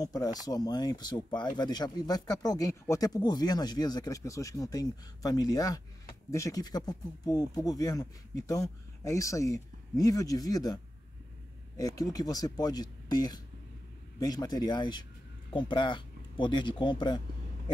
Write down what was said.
Para sua mãe, para seu pai, vai deixar e vai ficar para alguém, ou até para o governo às vezes, aquelas pessoas que não têm familiar, deixa aqui, fica para o governo. Então é isso aí. Nível de vida é aquilo que você pode ter, bens materiais, comprar, poder de compra.